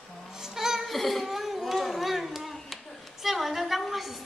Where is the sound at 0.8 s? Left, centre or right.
Centre.